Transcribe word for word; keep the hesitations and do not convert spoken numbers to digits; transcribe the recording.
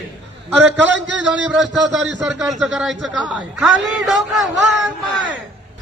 अरे, कलंकित आणि भ्रष्टाचारी सरकारचं करायचं काय? खाली डोकं, वर पाय.